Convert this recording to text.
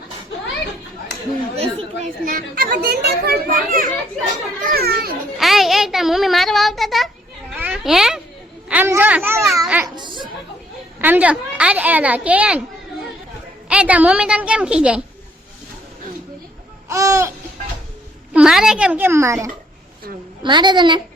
જય શ્રી કૃષ્ણ. આ બધાને દેખાડ. એ તાર મમ્મી મારવા આવતા હતા? હે, આમ જો, આમ જો, અરે એલા કેયન, એ તાર મમ્મી તને કેમ ખીજાય? મારે કેમ કેમ મારે? મારે તને?